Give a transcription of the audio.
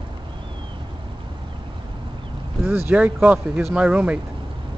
This is Jerry Coffey. He's my roommate.